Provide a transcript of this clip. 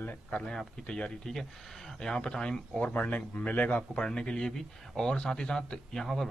कर लें आपकी तैयारी, ठीक है। यहाँ पर टाइम और बढ़ने मिलेगा आपको पढ़ने के लिए भी, और साथ ही साथ यहाँ पर।